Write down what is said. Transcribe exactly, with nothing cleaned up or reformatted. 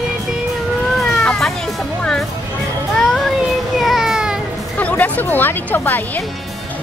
Ini semua. Apanya yang semua? Oh iya. Kan udah semua dicobain.